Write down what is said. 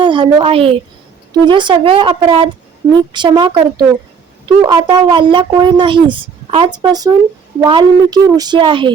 झालो आहे. तुझे सगळे अपराध मी क्षमा करतो. तू आता वाल्या कोळी नाहीस. आजपासून वाल्मिकी ऋषी आहे.